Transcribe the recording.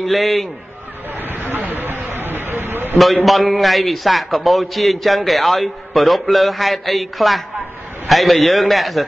លេង ដោយបនថ្ងៃវិសាខបូជាអញ្ចឹង គេឲ្យប្រពលើហេតុអីខ្លះហើយ។ បើយើងអ្នកស